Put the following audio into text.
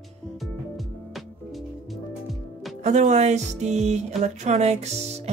Otherwise, the electronics